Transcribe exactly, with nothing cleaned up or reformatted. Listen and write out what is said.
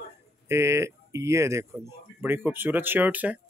ये ये देखो जी, बड़ी खूबसूरत शर्ट्स हैं।